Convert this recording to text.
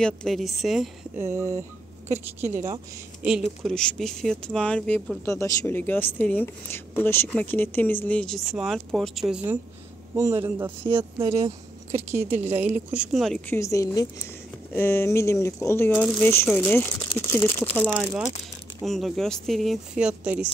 Fiyatları ise 42 lira 50 kuruş bir fiyatı var ve burada da şöyle göstereyim. Bulaşık makine temizleyicisi var Porçöz'ün. Bunların da fiyatları 47 lira 50 kuruş. Bunlar 250 milimlik oluyor ve şöyle ikili tokalar var. Onu da göstereyim. Fiyatları ise